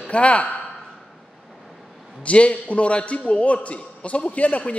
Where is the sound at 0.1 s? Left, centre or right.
Left.